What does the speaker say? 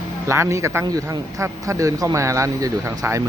ร้านนี้ก็ตั้งอยู่ทางถ้าเดินเข้ามาร้านนี้จะอยู่ทางซ้ายมือ.